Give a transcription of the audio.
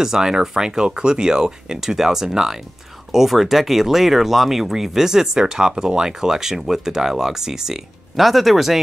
Designer Franco Clivio in 2009. Over a decade later, Lamy revisits their top-of-the-line collection with the Dialogue CC. Not that there was any